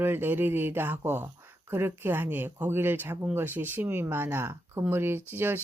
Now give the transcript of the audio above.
내리리이다 하고 그렇게 하니 고기를 잡은 것이 심히 많아 그물이.